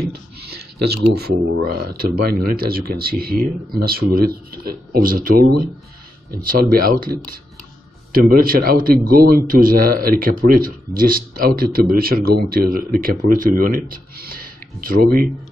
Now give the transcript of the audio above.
Let's go for turbine unit. As you can see here, mass flow rate of the toluene, enthalpy outlet, temperature outlet going to the recuperator. This outlet temperature going to the recuperator unit, entropy.